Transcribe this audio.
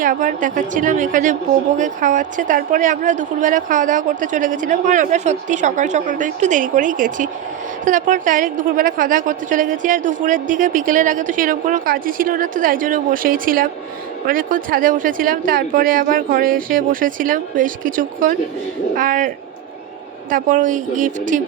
আবার দেখাচ্ছিলাম এখানে বোবোকে খাওয়াচ্ছে। তারপরে আমরা দুপুরবেলা খাওয়া দাওয়া করতে চলে গেছিলাম, কারণ আমরা সত্যি সকাল সকাল না একটু দেরি করেই গেছি। তো তারপর ডাইরেক্ট দুপুরবেলা খাওয়া দাওয়া করতে চলে গেছি। আর দুপুরের দিকে বিকেলের আগে তো সেরকম কোনো কাজই ছিল না, তো তাই জন্য বসেই ছিলাম, অনেকক্ষণ ছাদে বসেছিলাম। তারপরে আবার ঘরে এসে বসেছিলাম বেশ কিছুক্ষণ। আর তারপর ওই গিফট।